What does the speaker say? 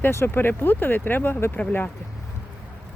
Те, що переплутали, треба виправляти.